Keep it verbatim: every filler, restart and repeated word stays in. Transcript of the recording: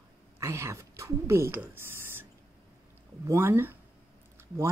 I have two bagels. One, one.